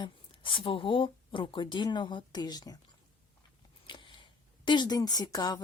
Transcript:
Свого рукодільного тижня. Тиждень цікавий.